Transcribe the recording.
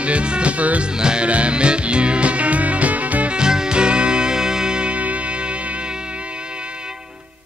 It's the first night I met you.